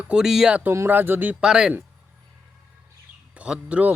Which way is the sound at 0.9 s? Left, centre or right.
Right.